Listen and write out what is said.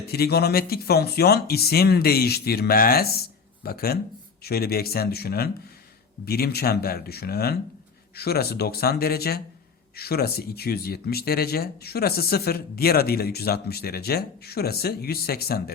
Trigonometrik fonksiyon isim değiştirmez. Bakın şöyle bir eksen düşünün. Birim çember düşünün. Şurası 90 derece. Şurası 270 derece. Şurası 0, diğer adıyla 360 derece. Şurası 180 derece.